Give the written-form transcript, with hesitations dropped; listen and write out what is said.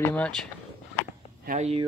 Pretty much how you